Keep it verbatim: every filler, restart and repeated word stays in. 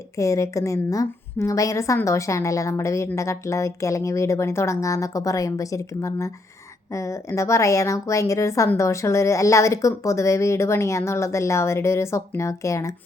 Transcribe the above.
കയറിയൊക്കെ നിന്ന് ഭയങ്കര സന്തോഷമാണല്ലോ നമ്മുടെ വീടിന്റെ കട്ടിള വയ്ക്കുക അല്ലെങ്കിൽ വീട് പണി തുടങ്ങുക എന്നൊക്കെ പറയുമ്പോൾ. ശരിക്കും പറഞ്ഞാൽ എന്താ പറയുക, നമുക്ക് ഭയങ്കര ഒരു സന്തോഷമുള്ളൊരു, എല്ലാവർക്കും പൊതുവെ വീട് പണിയുക എന്നുള്ളത് എല്ലാവരുടെയും ഒരു സ്വപ്നമൊക്കെയാണ്.